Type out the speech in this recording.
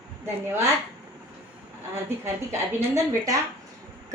धन्यवाद. हार्दिक हार्दिक अभिनंदन बेटा.